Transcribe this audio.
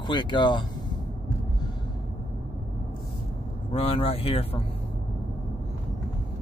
Quick run right here from